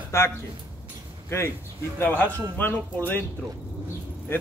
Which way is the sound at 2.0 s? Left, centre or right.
Left.